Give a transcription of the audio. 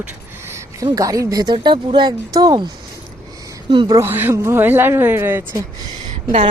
এখন গাড়ির ভেতরটা পুরো একদম ব্রয়লার হয়ে রয়েছে। দাঁড়া।